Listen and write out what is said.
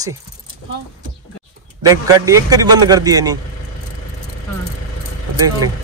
हाँ। देख गाड़ी एक करी बंद कर दी है नी। हाँ। तो देख ले।